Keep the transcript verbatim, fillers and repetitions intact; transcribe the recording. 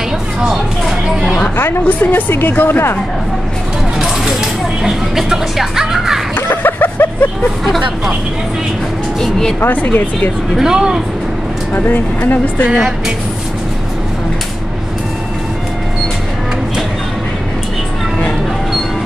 Oh, anong gusto niyo? Sige, go lang. Gusto ko siya. Ah! Ito po. Igit. Oh, sige, sige, sige. No. Oh, dali. Ano gusto niyo? I love this. Ayan.